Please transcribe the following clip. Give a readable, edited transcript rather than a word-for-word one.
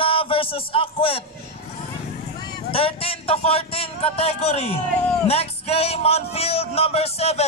Versus Aquet. 13 to 14 category. Next game on field number 7.